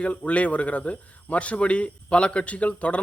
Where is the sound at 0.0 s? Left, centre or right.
Left.